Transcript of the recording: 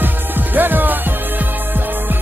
You know.